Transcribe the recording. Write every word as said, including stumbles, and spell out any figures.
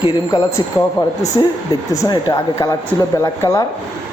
Cream colour seat cover পরাতেছি, দেখতেছেন। এটা আগে কালার ছিল ব্ল্যাক কালার।